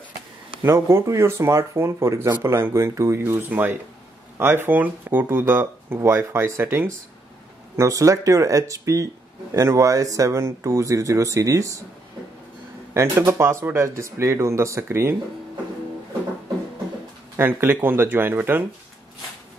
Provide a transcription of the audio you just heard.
Now go to your smartphone. For example, I am going to use my iPhone. Go to the Wi-Fi settings. Now select your HP Envy 7200 series. Enter the password as displayed on the screen and click on the join button.